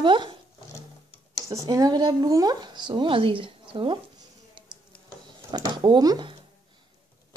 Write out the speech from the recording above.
Das ist das Innere der Blume. So, also so. Und nach oben.